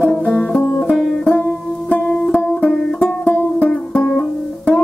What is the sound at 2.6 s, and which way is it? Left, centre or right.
Music, centre.